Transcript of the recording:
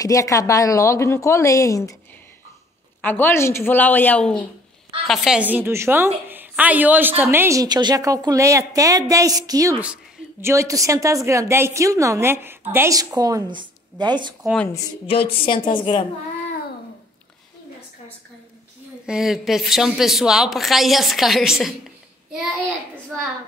Queria acabar logo e não colei ainda. Agora, gente, vou lá olhar o cafezinho do João. Ah, e hoje também, gente, eu já calculei até 10 quilos de 800 gramas. 10 quilos não, né? 10 cones. 10 cones de 800 gramas. Uau! Minhas carças caindo aqui. É, chama o pessoal pra cair as carças. E aí, pessoal?